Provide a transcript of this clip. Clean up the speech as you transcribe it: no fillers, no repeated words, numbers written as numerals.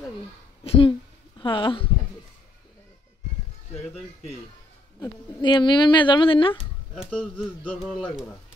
হ্যাঁ, মিমের মেয়ের জন্মদিন না? এত দরকার লাগবে না।